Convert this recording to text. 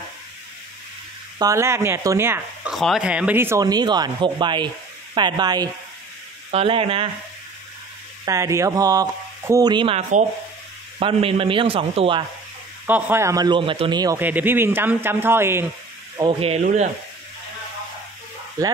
ตอนแรกเนี่ยตัวเนี้ยขอแถมไปที่โซนนี้ก่อน6ใบ8ใบ ตอนแรกนะ แต่เดี๋ยวพอคู่นี้มาครบ มันมีตั้ง2ตัว ก็ค่อยเอามารวมกับตัวนี้โอเคเดี๋ยวพี่วินจำท่อเองโอเครู้เรื่อง